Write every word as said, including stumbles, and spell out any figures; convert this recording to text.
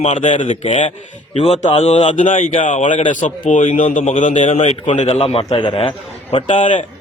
ಮಾಡದೇ ಇರೋದಕ್ಕೆ ಇವತ್ತು ಅದು ಅದನ್ನ ಈಗ ಒಳಗಡೆ ಸೊಪ್ಪು, ಇನ್ನೊಂದು ಮಗದೊಂದು ಏನೇನೋ ಇಟ್ಕೊಂಡು ಇದೆಲ್ಲ ಮಾಡ್ತಾ ಇದ್ದಾರೆ ಒಟ್ಟಾರೆ.